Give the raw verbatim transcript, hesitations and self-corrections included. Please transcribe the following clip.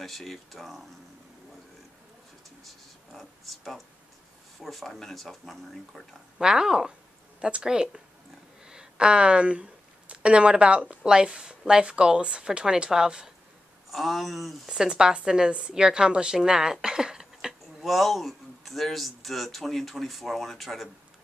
I shaved, um, what was it, fifteen, sixteen, about, it's about four or five minutes off my Marine Corps time. Wow, that's great. Yeah. Um, and then what about life life goals for twenty twelve? Um, Since Boston is, you're accomplishing that. Well, there's the twenty and twenty-four. I wanna try to